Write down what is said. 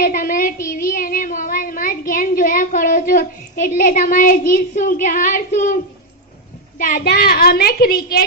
તમે ટીવી અને મોબાઈલમાં જ ગેમ જોયા કરો છો, એટલે તમારે જીત શું કે હાર શું? દાદા, અમે ક્રિકેટ.